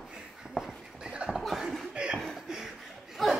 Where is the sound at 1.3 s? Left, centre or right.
Centre.